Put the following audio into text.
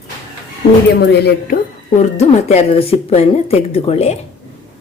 Medium ಉರಿಯಲ್ಲಿಟ್ಟು ಹುರಿದು ಮತ್ತೆ ಅದರ ಸಿಪ್ಪೆಯನ್ನು ತೆಗೆದುಕೊಳ್ಳಿ.